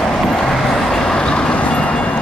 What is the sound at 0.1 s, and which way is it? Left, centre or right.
Vehicle, centre.